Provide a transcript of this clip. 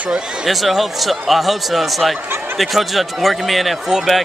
Yes, sir. I hope so. I hope so. It's like the coaches are working me in at fullback.